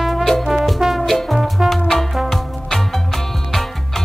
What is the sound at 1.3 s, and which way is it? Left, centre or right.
Music, centre.